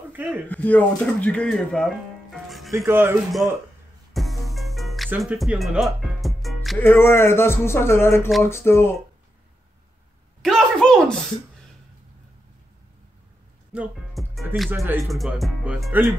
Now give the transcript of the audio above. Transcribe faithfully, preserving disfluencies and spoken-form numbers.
Okay. Yo, what time did you get here, fam? I think uh, it was about seven fifty on the dot. Hey, wait, I thought school starts at nine o'clock still. Get off your phones! No, I think it starts at eight twenty-five, but early.